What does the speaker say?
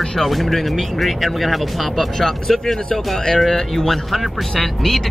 Show. We're gonna be doing a meet and greet and we're gonna have a pop-up shop. So if you're in the SoCal area, you 100% need to